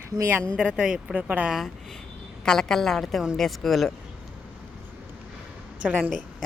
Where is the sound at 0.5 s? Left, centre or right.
Centre.